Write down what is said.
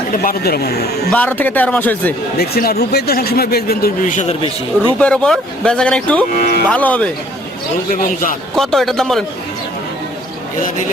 এটা 12-13 মাস। 12 থেকে 13 মাস হয়েছে। দেখছি না, রূপেই তো সবসময় বেচবেন 20 হাজার বেশি। রূপের ওপর বেচাকেনা একটু ভালো হবে। রূপ এবং জাত। কত এটার দাম বলেন? এটা নিলে।